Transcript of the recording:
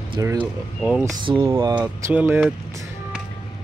There is also a toilet.